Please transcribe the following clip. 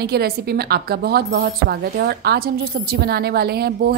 की रेसिपी में आपका बहुत बहुत स्वागत है। और आज हम जो सब्जी बनाने वाले हैं वो